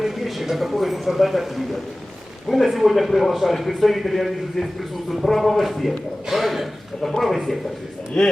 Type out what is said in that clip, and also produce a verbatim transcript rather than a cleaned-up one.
Вещи, на которые нужно дать ответ. Вы на сегодня приглашали представителей, я вижу, здесь присутствует правого сектора, правильно? Это правый сектор здесь.